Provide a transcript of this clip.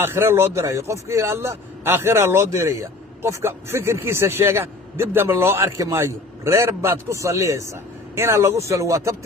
Aakhire loo dirayo. Qofkii hadla aakhira loo diraya. Qofka fikirkiisa sheega dib dambe loo arki maayo. Reer baad ku salliyaysaa inaan lagu salo waa tabti.